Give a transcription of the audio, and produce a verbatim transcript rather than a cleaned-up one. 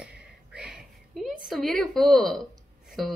It's so beautiful. So.